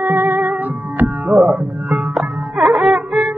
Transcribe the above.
(no speech)